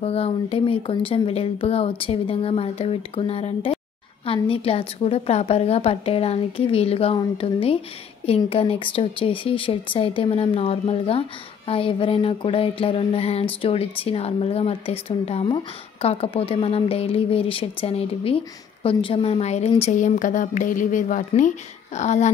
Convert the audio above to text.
ఉంటే మీరు కొంచెం వెడల్పుగా వచ్చే విధంగా మడత పెట్టుకున్నారంటే అన్ని క్లాత్స్ కూడా ప్రాపర్గా పట్టేయడానికి వీలుగా ఉంటుంది. ఇంకా నెక్స్ట్ వచ్చేసి షర్ట్స్ అయితే మనం నార్మల్గా ఎవరైనా కూడా ఇట్లా రెండు హ్యాండ్స్ జోడించి నార్మల్గా మడతేస్తుంటాము. కాకపోతే మనం daily wear shirts అనేటివి కొంచెం మనం ఐరన్ చెయ్యం కదా డైలీ వేర్ వాటిని, అలా.